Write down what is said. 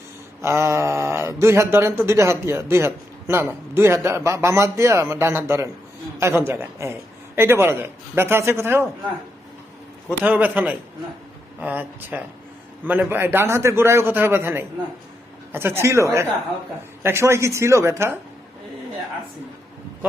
দুই হাত ধরেন তো, দুইটা হাত দিয়ে, দুই হাত, না না, দুই হাত, বাম হাত দিয়ে আমার ডান হাত ধরেন। এখন জায়গা, হ্যাঁ, এইটা বলা যায়। ব্যথা আছে কোথাও? না। কোথাও ব্যথা নাই? না। আচ্ছা, মানে ডান হাতের গোড়ায়ও কোথাও ব্যথা নাই? না। আচ্ছা, ছিল হালকা হালকা। এক সময় কি ছিল ব্যথা? এই আছে।